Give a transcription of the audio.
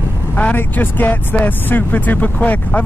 And it just gets there super duper quick. I've